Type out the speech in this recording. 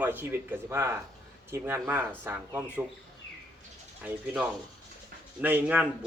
อยชีวิตกสิพาทีมงานมาสร้างความสุข ให้พี่น้อง ในงาน